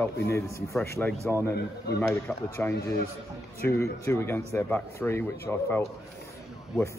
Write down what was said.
We needed some fresh legs on, and we made a couple of changes, two against their back three, which I felt were